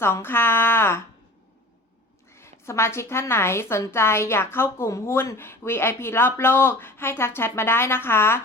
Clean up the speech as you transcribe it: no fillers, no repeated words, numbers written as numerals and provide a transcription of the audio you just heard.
2 ค่ะ สมาชิกท่านไหนสนใจอยากเข้ากลุ่มหุ้น VIP รอบโลกให้ทักแชทมาได้นะคะ